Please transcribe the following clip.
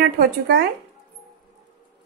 Minute हो चुका है।